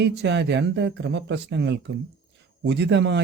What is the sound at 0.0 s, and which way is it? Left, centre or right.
Speech, right.